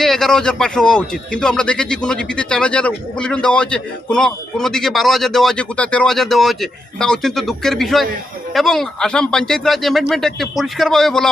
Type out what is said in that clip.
11,500 হওয়া উচিত, কিন্তু আমরা দেখেছি কোনো জিপিতে 4,000 পপুলেশন দেওয়া হয়েছে, কোনো দিকে 12,000 দেওয়া হয়েছে, কোথায় 13,000 দেওয়া হয়েছে। তা অত্যন্ত দুঃখের বিষয়। এবং আসাম পঞ্চায়েত রাজ অ্যামেন্ডমেন্ট অ্যাক্টে পরিষ্কারভাবে বলা।